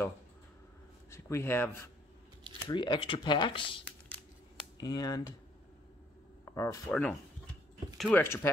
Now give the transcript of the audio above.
I think we have 3 extra packs and, or four, no, 2 extra packs.